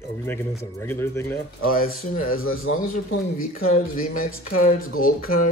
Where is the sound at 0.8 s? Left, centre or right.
Centre.